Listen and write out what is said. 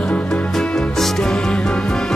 Stand.